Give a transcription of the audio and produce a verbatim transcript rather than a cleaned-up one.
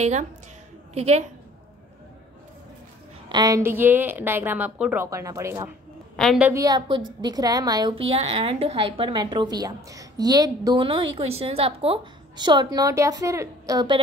ठीक है, एंड ये डायग्राम आपको ड्रॉ करना पड़ेगा। एंड अभी आपको दिख रहा है myopia and hypermetropia, ये दोनों ही क्वेश्चंस आपको शॉर्ट नोट या फिर।